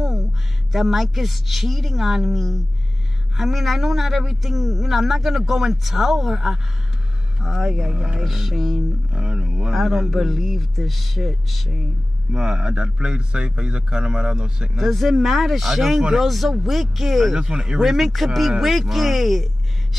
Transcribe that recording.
That Mike is cheating on me. I mean, I know not everything, you know, I'm not gonna go and tell her. Ay, ay, ay, Shane. I don't know what I don't believe this shit, Shane. Ma, I played safe. I use a condom. I have no sickness. Doesn't matter, Shane. Girls are wicked. I just want to Women could be wicked.